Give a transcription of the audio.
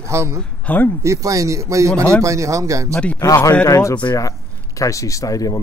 Home. Home. Are you playing? When are you playing your home games? Muddy pitch, Our home games will be at KC Stadium on